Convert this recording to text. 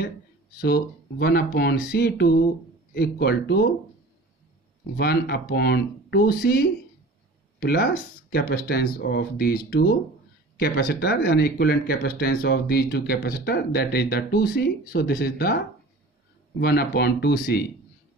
So 1 upon C2 equal to 1 upon 2C plus capacitance of these two capacitor and equivalent capacitance of these two capacitor, that is the 2C. So this is the 1 upon 2C.